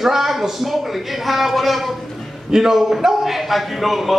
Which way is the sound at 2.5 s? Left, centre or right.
Centre.